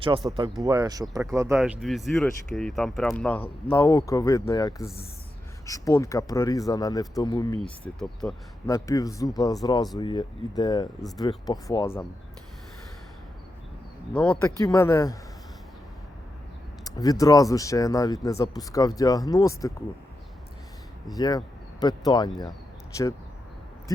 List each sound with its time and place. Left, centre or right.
0.6 s speech: centre
7.6 s speech: centre
8.6 s speech: centre
14.1 s speech: centre
16.8 s speech: centre
21.1 s speech: centre